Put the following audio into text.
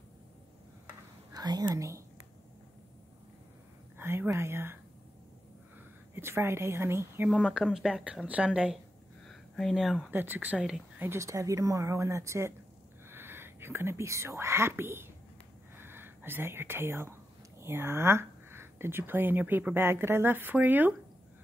Hi, honey. Hi, Raya. It's Friday, honey. Your mama comes back on Sunday. I know, that's exciting. I just have you tomorrow and that's it. You're gonna be so happy. Is that your tail? Yeah. Did you play in your paper bag that I left for you?